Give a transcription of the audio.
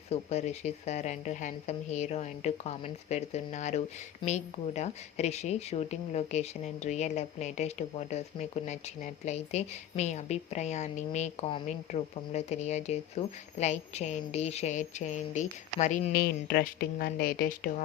Super Rishi sir అంటూ, handsome hero అంటూ comments పెడుతున్నారు. మీకు కూడా Rishi shooting location and real life latest photos మీకు నచ్చినట్లయితే మీ అభిప్రాయాన్ని మీ కామెంట్ రూపంలో తెలియజేస్తూ లైక్ చేయండి, షేర్ చేయండి. మరిన్ని interesting and latest.